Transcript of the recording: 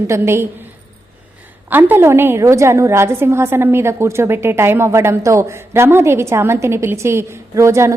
ఉంటుంది. అంతలోనే రోజాను రాజసింహాసనం మీద కూర్చోబెట్టే టైం అవ్వడంతో రమాదేవి చామంతిని పిలిచి రోజాను